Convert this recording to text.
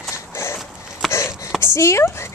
See him?